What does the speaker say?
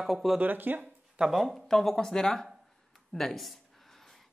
A calculadora aqui, tá bom? Então, eu vou considerar 10.